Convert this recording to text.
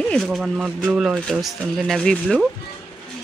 ఇదిగో one more బ్లూలో అయితే వస్తుంది, నేవీ బ్లూ.